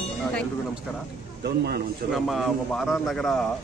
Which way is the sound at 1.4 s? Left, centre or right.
Right.